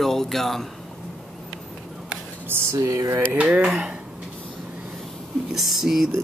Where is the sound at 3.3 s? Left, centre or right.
Right.